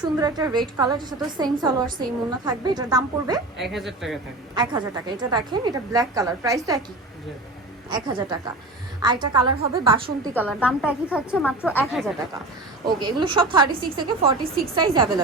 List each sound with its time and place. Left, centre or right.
0.0 s a woman's voice: centre
3.6 s a woman's voice: centre
4.5 s a woman's voice: centre
7.9 s a woman's voice: centre
10.3 s a woman's voice: centre
12.8 s a woman's voice: centre
14.8 s a woman's voice: centre